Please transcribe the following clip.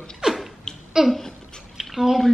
Oh.